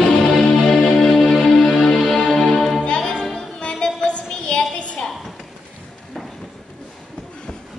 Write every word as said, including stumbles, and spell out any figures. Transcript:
Зараз ви в мене посмієтеся.